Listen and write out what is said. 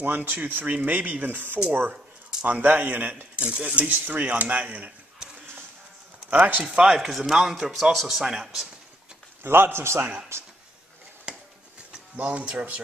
1, 2, 3, maybe even 4 on that unit, and at least 3 on that unit. Actually 5, because the Malanthropes also synapse. Lots of synapse. Malanthropes